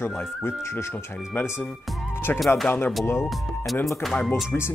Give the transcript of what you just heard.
Life with Traditional Chinese Medicine. Check it out down there below, and then look at my most recent